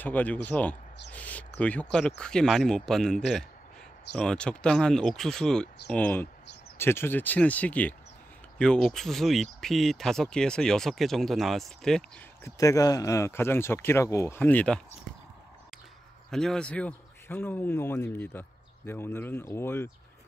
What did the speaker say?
쳐가지고서 그 효과를 크게 많이 못 봤는데, 적당한 옥수수 제초제 치는 시기, 요 옥수수 잎이 5개에서 6개 정도 나왔을 때 그때가 가장 적기라고 합니다. 안녕하세요, 향로목 농원입니다. 네, 오늘은 5월